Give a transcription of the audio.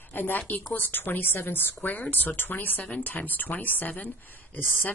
And that equals 27 squared. So 27 times 27 is